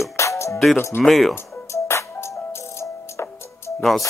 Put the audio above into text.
D the Mill. Know what I'm